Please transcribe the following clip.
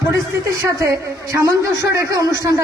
পরিস্থিতির সাথে সামঞ্জস্য রেখে অনুষ্ঠানটা।